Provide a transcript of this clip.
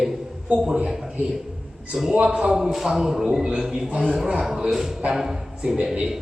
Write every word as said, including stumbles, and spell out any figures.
ผู้บริหารประเทศ สมมติว่าเขามีฟังรู้หรือมีฟังรากหรือกันสิ่งแบบนี้